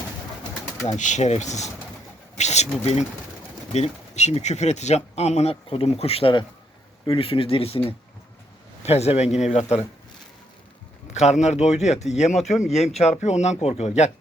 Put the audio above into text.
Lan şerefsiz. Piç bu benim şimdi küfür edeceğim. Amına kodumu kuşları. Ölüsünüz dirisini. Pezevengin evlatları. Karnları doydu ya. Yem atıyorum, yem çarpıyor, ondan korkuyorlar. Gel.